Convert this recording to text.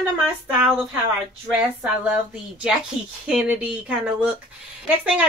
Kind of my style of how I dress. I love the Jackie Kennedy kind of look. Next thing I